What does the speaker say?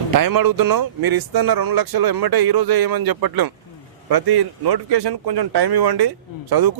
Time అడుగుతున్నాం. మీరు ఇస్తున్న 2 లక్షలు ఎమ్మటే ఈ రోజే ఏమని చెప్పట్లేం. ప్రతి నోటిఫికేషన్ కొంచెం టైం ఇవ్వండి, చదువుకు.